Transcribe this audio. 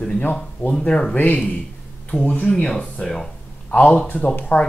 들은요, on their way, 도중이었어요. Out to the park.